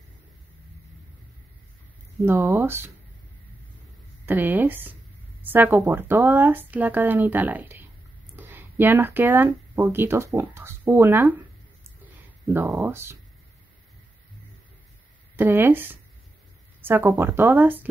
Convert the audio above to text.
2, 3, saco por todas la cadenita al aire. Ya nos quedan poquitos puntos. 1, 2, 3, saco por todas.